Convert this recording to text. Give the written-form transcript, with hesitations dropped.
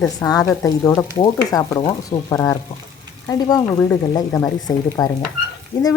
இந்த சாதத்தை இதோட போட்டு சாப்பிடுவோம், சூப்பராக இருக்கும். கண்டிப்பாக உங்கள் வீடுகளில் இதை மாதிரி செய்து பாருங்கள். இந்த.